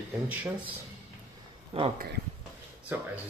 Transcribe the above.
Entrance. Okay, so as you